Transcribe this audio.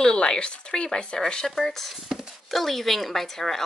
Little Liars 3 by Sarah Shepard. The Leaving by Tara L.